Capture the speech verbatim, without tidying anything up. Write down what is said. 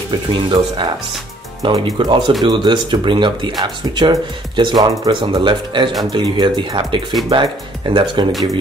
Between those apps. Now you could also do this to bring up the app switcher. Just long press on the left edge until you hear the haptic feedback, and that's going to give you